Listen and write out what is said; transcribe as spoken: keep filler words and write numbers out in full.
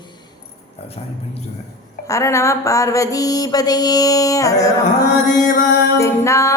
சாமி பண்ணி சொன்னேன். ஹர நம பார்வதீபதையே. ஹர மகாதேவா. தென்னா.